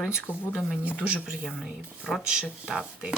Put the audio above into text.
Буде мені дуже приємно її прочитати.